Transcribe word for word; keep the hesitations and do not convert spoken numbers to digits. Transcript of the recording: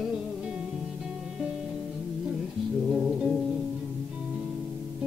Sol.